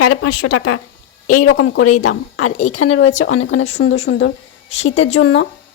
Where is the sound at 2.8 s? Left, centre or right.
Left.